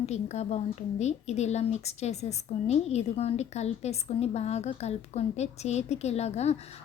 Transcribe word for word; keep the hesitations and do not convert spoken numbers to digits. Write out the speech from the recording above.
ఇంకా బాగుంటుంది. ఇది ఇలా మిక్స్ చేసేసుకుని ఇదిగోండి కలిపేసుకుని బాగా కలుపుకుంటే చేతికి ఇలాగా.